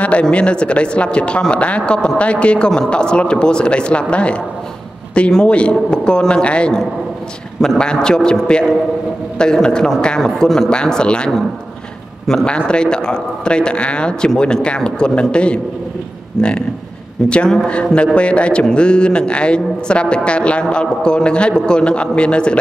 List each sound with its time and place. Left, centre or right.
0.0 s a man's voice: left
12.4 s a man's voice: centre